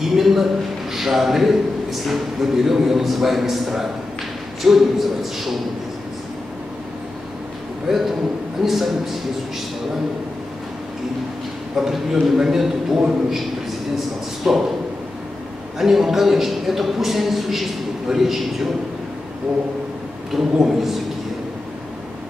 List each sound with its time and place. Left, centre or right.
0.0 s a man's voice: centre
8.6 s a man's voice: centre
11.7 s a man's voice: centre
15.8 s a man's voice: centre
20.3 s a man's voice: centre